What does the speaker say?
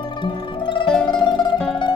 (no speech)